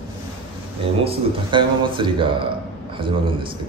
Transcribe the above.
もうすぐ高山祭りが始まるんですけど。